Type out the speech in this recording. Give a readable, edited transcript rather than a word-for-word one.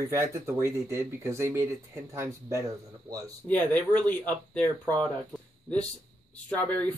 Revamped it the way they did because they made it 10 times better than it was. Yeah, they really upped their product. This strawberry.